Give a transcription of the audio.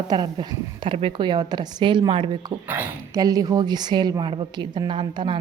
ಥರ ತರಬೇಕು, ಯಾವ ಥರ ಸೇಲ್ ಮಾಡಬೇಕು, ಎಲ್ಲಿ ಹೋಗಿ ಸೇಲ್ ಮಾಡ್ಬೇಕು ಇದನ್ನು ಅಂತ ನಾನು.